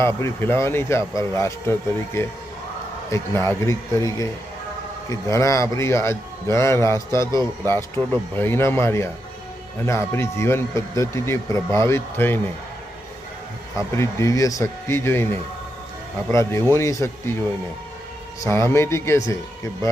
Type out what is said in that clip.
આપણી ફેલાવાની છે આપણા રાષ્ટ્ર તરીકે, એક નાગરિક તરીકે, કે ઘણા આપણી આ ઘણા રાસ્તા તો રાષ્ટ્રો તો ભયના માર્યા અને આપણી જીવન પદ્ધતિથી પ્રભાવિત થઈને, આપણી દિવ્ય શક્તિ જોઈને, આપણા દેવોની શક્તિ જોઈને સામેથી કહેશે કે.